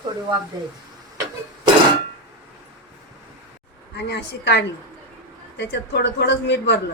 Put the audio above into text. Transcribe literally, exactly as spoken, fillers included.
थोडी वाफ द्यायची आणि अशी काढली, त्याच्यात थोडं थोडंच मीठ भरलं.